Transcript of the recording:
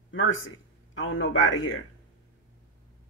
Mercy on nobody here.